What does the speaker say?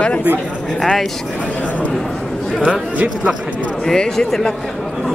عايش. جيت تلقح اليوم؟ إيه جيت نلقح.